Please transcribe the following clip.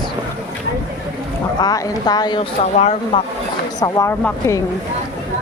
Makain tayo sa Shawarma King.